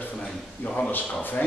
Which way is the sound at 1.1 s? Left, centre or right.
Left.